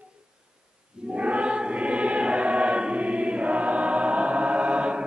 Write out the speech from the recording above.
Jöttél e világra.